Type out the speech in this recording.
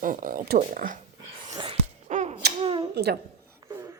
না, যাও।